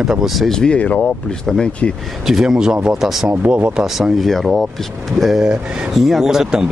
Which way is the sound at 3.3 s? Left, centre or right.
Right.